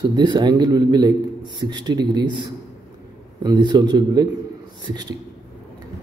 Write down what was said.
So this angle will be like 60 degrees and this also will be like 60.